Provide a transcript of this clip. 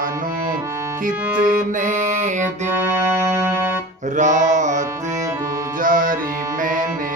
कितने दिन, रात गुजारी मैंने।